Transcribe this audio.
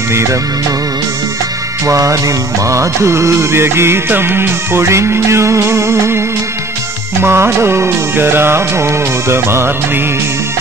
നിരന്നു, വാനിൽ മാധുര്യഗീതം പൊഴിഞ്ഞു, മാലോകരാമോദമാർന്നീ.